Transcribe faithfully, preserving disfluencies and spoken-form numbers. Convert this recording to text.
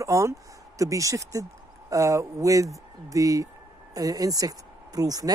On to be shifted uh, with the uh, insect proof net.